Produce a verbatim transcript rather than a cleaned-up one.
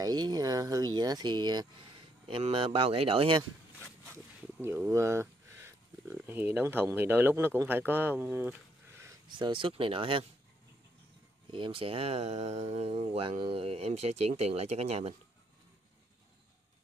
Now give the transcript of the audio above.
Gãy hư gì đó thì em bao gãy đổi ha. Ví dụ thì đóng thùng thì đôi lúc nó cũng phải có sơ suất này nọ ha. Thì em sẽ hoàn, em sẽ chuyển tiền lại cho cả nhà mình.